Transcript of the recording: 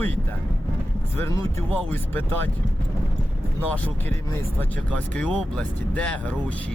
Звернуть увагу і спитати нашого керівництва Черкаської області, де гроші.